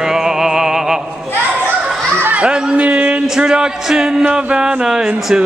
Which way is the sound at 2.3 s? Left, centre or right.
Right.